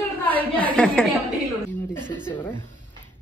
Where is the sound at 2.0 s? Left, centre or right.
Centre.